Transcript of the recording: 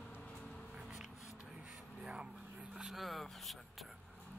Bexley Station, the Army Reserve Centre.